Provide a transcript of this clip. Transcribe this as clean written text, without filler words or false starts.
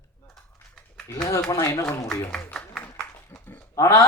இல்லாதப்ப நான் என்ன பண்ண முடியும்? ஆனால்.